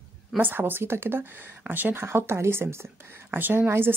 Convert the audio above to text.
مسحه بسيطة كده عشان هحط عليه سمسم، عشان أنا عايزه.